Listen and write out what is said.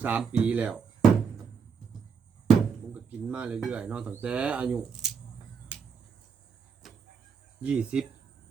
3 ปีแล้ว ผมก็กินมาเรื่อยๆเนาะตั้งแต่อายุ 20